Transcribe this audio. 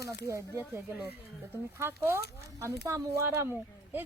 দিয়ে থেকে গেল, তুমি থাকো, আমি চামু আর আমু। এই।